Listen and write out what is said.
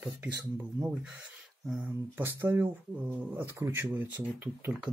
Подписан был новый. Поставил, откручивается вот тут только.